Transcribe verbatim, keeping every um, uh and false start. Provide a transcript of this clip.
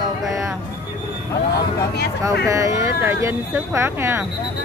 Cầu Kè, Cầu Kè Trà Vinh xuất phát nha.